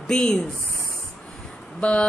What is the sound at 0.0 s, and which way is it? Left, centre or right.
Speech, centre.